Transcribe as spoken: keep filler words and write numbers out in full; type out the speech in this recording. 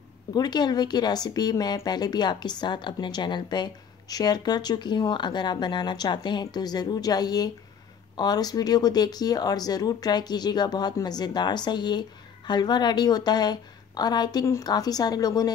गुड़ के हलवे की रेसिपी मैं पहले भी आपके साथ अपने चैनल पे शेयर कर चुकी हूँ। अगर आप बनाना चाहते हैं तो ज़रूर जाइए और उस वीडियो को देखिए और ज़रूर ट्राई कीजिएगा। बहुत मज़ेदार सा ये हलवा रेडी होता है और I think काफ़ी सारे लोगों ने।